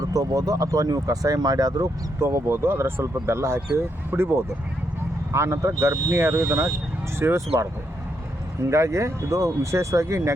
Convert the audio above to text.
ತೊಗೋಬೋದು ಅಥವಾ ನೀವು ಕಷಾಯ ಮಾಡಿ ಆದರೂ ತೊಗೋಬೋದು. ಅದರ ಸ್ವಲ್ಪ ಬೆಲ್ಲ ಹಾಕಿ ಕುಡಿಬೋದು. ಆ ನಂತರ ಗರ್ಭಿಣಿಯರು ಇದನ್ನು ಸೇವಿಸಬಾರ್ದು. ಹೀಗಾಗಿ ಇದು ವಿಶೇಷವಾಗಿ.